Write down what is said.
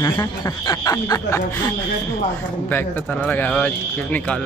Bag का ताला लगाया हुआ, फिर निकाल।